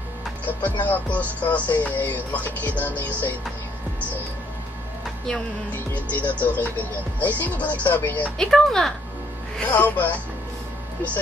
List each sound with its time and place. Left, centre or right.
0.5 s music: left
6.1 s music: centre
8.4 s speech: centre
9.7 s music: left